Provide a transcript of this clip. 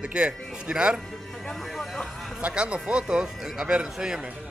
¿De qué? ¿Esquinar? Sacando fotos. Sacando fotos. A ver, enséñame.